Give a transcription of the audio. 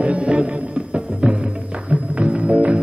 (no speech)